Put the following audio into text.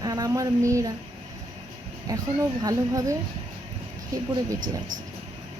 আর আমার মেয়েরা এখনও ভালোভাবে খেয়ে পরে বেঁচে আছে।